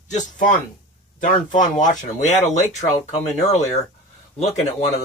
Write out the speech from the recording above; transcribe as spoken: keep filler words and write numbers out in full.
Just fun, darn fun watching them. We had a lake trout come in earlier looking at one of